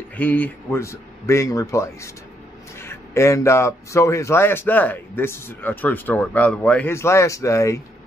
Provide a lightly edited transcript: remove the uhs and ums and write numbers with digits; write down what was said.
He was being replaced. And so his last day, this is a true story, by the way, his last day,